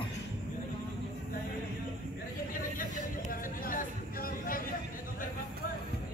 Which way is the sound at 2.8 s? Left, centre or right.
Left.